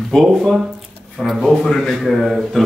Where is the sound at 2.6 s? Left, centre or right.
Centre.